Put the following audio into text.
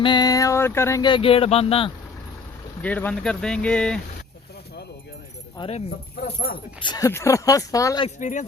में और करेंगे गेट बंद, गेट बंद कर देंगे। 17 साल हो गया ना इधर। अरे 17 साल, 17 साल एक्सपीरियंस।